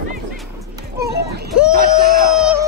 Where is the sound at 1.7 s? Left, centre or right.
Right.